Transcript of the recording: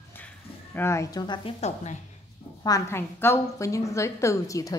Rồi, chúng ta tiếp tục này. Hoàn thành câu với những giới từ chỉ thời.